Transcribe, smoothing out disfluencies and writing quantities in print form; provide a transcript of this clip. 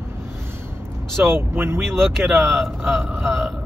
So when we look at a